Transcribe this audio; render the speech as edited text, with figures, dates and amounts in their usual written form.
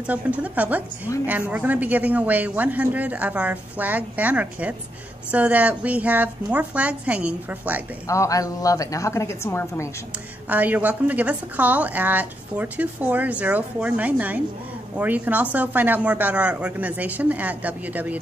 It's open to the public. Wonderful. And we're going to be giving away 100 of our flag banner kits so that we have more flags hanging for Flag Day. Oh, I love it. Now, how can I get some more information? You're welcome to give us a call at 424-0499, or you can also find out more about our organization at www.